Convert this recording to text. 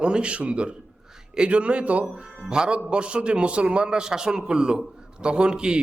অনেক সুন্দর। এই জন্যই তো ভারতবর্ষ যে মুসলমানরা শাসন করলো, তখন কি